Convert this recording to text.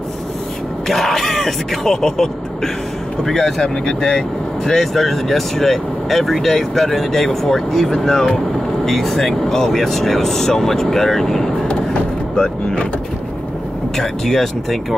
God, it's cold. Hope you guys are having a good day. Today's better than yesterday. Every day is better than the day before, even though you think, oh, yesterday was so much better. But, you know, God, do you guys think